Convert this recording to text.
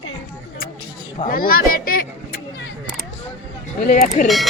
लल्ला बेटे. याकरे.